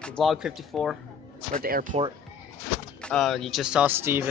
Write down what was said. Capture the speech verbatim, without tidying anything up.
Vlog fifty-four. We're at the airport. Uh, you just saw Steven.